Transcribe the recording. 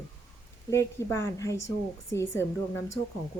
เลขที่บ้านให้โชค สีเสริมดวงนำโชคของคุณ